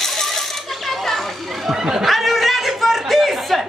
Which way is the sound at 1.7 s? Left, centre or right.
Centre.